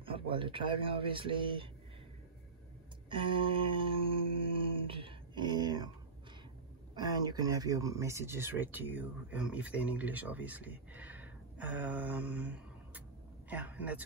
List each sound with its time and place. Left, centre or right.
0.0 s speech: centre
3.1 s speech: centre
4.4 s a sound: centre
7.0 s speech: centre